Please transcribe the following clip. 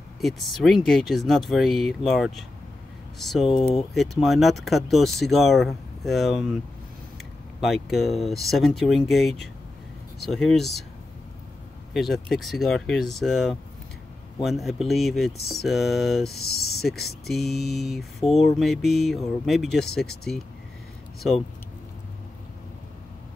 Its ring gauge is not very large, so it might not cut those cigar like 70 ring gauge. So here's a thick cigar. Here's one, I believe it's 64 maybe, or maybe just 60. So.